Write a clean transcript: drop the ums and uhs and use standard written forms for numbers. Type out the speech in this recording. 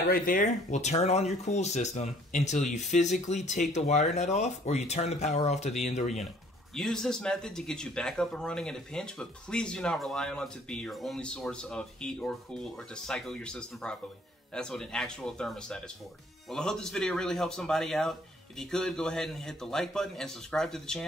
Right there will turn on your cool system until you physically take the wire nut off or you turn the power off to the indoor unit. Use this method to get you back up and running in a pinch, but please do not rely on it to be your only source of heat or cool or to cycle your system properly. That's what an actual thermostat is for. Well, I hope this video really helped somebody out. If you could, go ahead and hit the like button and subscribe to the channel.